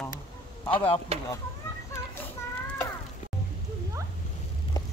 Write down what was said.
아베 앞으로 가.